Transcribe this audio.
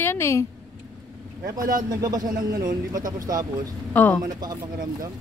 Yan eh. Kaya pala naglabas na ng ano, hindi matapos-tapos. Oh. Tama na pa ang pakiramdam.